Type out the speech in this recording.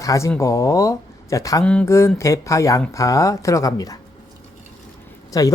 다진 거, 자, 당근, 대파, 양파 들어갑니다. 자,